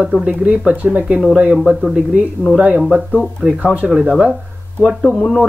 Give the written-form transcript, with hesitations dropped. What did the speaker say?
Degree, ಪಶ್ಚಿಮಕ್ಕೆ 180 degree, 180 ರೇಖಾಂಶಗಳಿದಾವೆ. ಒಟ್ಟು 300.